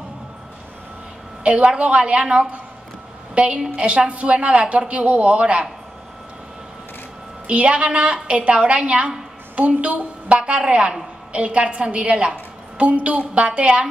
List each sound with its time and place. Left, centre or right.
1.4 s a woman's voice: right
7.4 s speech: right